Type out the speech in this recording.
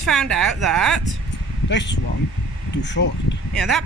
Found out that this one too short. Yeah, that.